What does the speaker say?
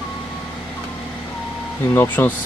In options.